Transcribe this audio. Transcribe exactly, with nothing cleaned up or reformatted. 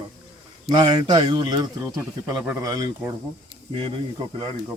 నా ఇంట ఐదుగురు లేరు తిరుగుతుంటే తిప్పలపేట రాలేని కొడుకు, నేను, ఇంకో పిల్లాడు, ఇంకో.